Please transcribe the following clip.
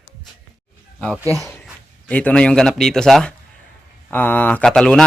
Okay. Ito na yung ganap dito sa Catalunan.